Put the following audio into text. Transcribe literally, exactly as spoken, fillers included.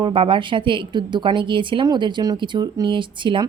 ওর বাবার সাথে একটু দোকানে গিয়েছিলাম, ওদের জন্য কিছু নিয়ে এসেছিলাম।